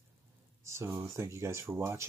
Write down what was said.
So thank you guys for watching.